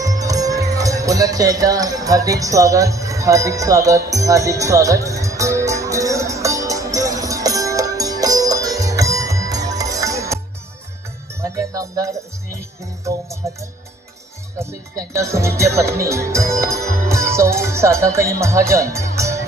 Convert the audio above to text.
पुनश्च एकदा हार्दिक स्वागत, हार्दिक स्वागत, हार्दिक स्वागत. मान्य नामदार श्री गिरीशभाऊ महाजन तसेच त्यांच्या सुविद्य पत्नी सौ साधनाताई महाजन.